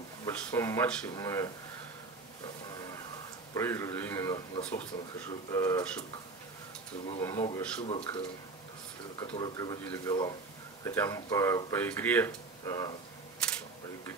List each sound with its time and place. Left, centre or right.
0.2 s speech: centre
3.5 s speech: centre
7.2 s speech: centre
9.2 s speech: centre